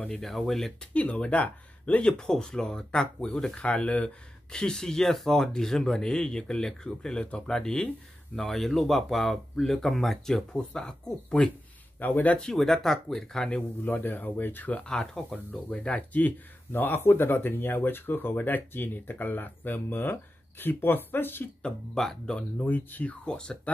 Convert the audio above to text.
န့ၣ်ဒီး အဝဲလဲၤထံၣ်လီၤဝဲဒၣ် လၢယ post လီၤတၢ်ကွဲးအိၣ်တခါလၢ 25 သီ December န့ၣ် ယကလဲၤခရံာ်အိၣ်ဖျဲၣ်လၢတီၤပျါဒံး ယလိၣ်ဘၣ်ပှၤလၢကမၤစၢၤဖိသၣ်အကိၣ်ပှ့ၤ အဝဲဒၣ်ထံၣ်ဝဲဒၣ်တၢ်ကွဲးတခါန့ၣ်ဝံၤလီၤဒီး အဝဲဆှၢအါထီၣ်ကဒီးဝဲဒၣ်စ့ အဃိသတးဒီးတနံၤညါ အဝဲဆှၢဃီၤဝဲဒၣ်စ့န့ၣ် 132,031 ဘးဒီး 78 စတ